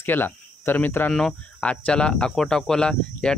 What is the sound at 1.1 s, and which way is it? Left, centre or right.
Speech, centre.